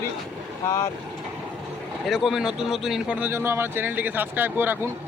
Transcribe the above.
আর এরকমই নতুন নতুন ইনফরমেশনের জন্য আমার চ্যানেলটিকে সাবস্ক্রাইব করে রাখুন।